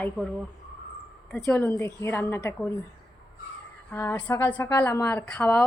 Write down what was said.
করব। তা চলুন দেখি রান্নাটা করি। আর সকাল সকাল আমার খাওয়াও।